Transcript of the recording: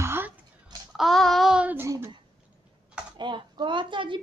Ó, é a cota de.